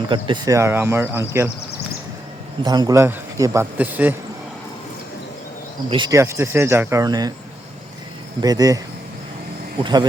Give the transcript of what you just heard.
কাটতেছে আর আমার আঙ্কেল ধানগুলাকে বাঁধতেছে। বৃষ্টি আসতেছে, যার কারণে বেঁধে উঠাবে।